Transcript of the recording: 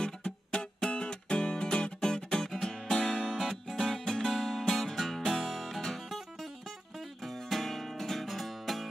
(no speech)